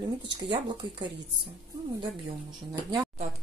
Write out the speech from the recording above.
Лимиточка яблоко и корица. Ну, мы добьем уже на днях. Так.